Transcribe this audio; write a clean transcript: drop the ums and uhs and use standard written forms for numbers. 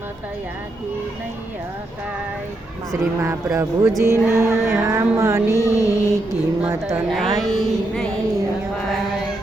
આખી નહીં અકાય. શ્રી મહાપ્રભુજીની આમની કિંમત નાઈ નહીં અપાય.